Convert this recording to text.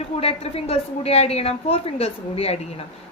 കൂടെ എത്ര ഫിംഗേഴ്സും കൂടി ആഡ് ചെയ്യണം? ഫോർ ഫിംഗേഴ്സും കൂടി ആഡ് ചെയ്യണം.